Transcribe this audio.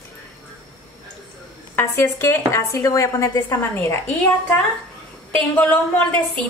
Así es que así lo voy a poner de esta manera. Y acá tengo los moldecitos.